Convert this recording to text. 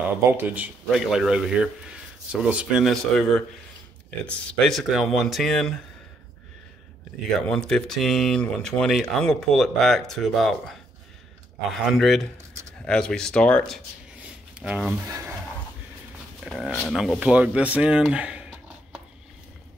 Voltage regulator over here. So we're gonna spin this over. It's basically on 110. You got 115, 120. I'm gonna pull it back to about 100 as we start. And I'm gonna plug this in.